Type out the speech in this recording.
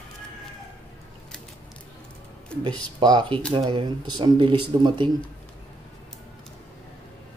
Best packing talaga yun. Tapos ang bilis dumating.